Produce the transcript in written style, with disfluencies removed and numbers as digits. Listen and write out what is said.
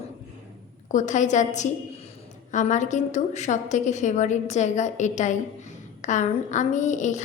কোথায় যাচ্ছি? আমার কিন্তু সবথেকে ফেভারিট জায়গা এটাই, কারণ আমি।